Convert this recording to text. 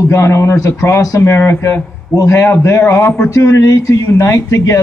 Gun owners across America will have their opportunity to unite together.